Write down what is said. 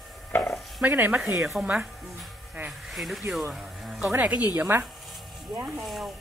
Mấy cái này má khìa không má? Ừ. À, khìa nước dừa. Còn cái này cái gì vậy má? Giá heo.